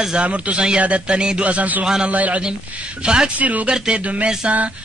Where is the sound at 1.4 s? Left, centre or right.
Right.